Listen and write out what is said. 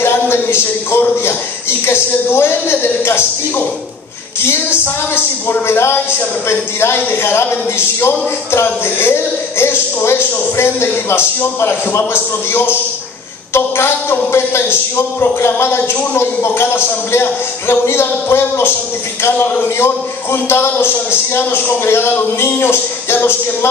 Grande en misericordia y que se duele del castigo. ¿Quién sabe si volverá y se arrepentirá y dejará bendición tras de él? Esto es ofrenda y libación para Jehová vuestro Dios. Tocad trompeta en Sión, proclamad ayuno, invocad asamblea, reunida al pueblo, santificad la reunión, juntad a los ancianos, congregad a los niños y a los que